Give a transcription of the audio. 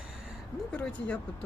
Ну, короче, я потом.